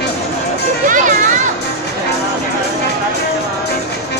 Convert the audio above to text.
加油！